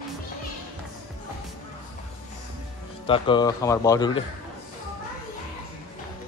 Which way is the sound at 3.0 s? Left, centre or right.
Centre.